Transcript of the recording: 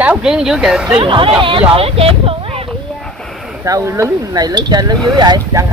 6 kiến dưới kìa, đi một chọc giờ. Sao lưới này lưới trên lưới dưới vậy?